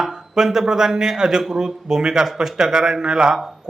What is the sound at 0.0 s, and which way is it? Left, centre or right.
A man's voice, centre.